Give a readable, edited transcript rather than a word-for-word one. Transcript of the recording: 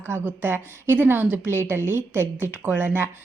ಆಗುತ್ತೆ. ಇದನ್ನು ಒಂದು ಪ್ಲೇಟಲ್ಲಿ ತೆಗೆದಿಟ್ಕೊಳ್ಳೋಣ.